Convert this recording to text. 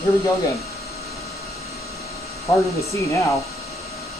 Here we go again. Harder to see now.